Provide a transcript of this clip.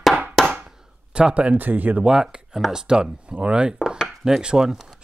Tap it until you hear the whack and that's done. All right, next one.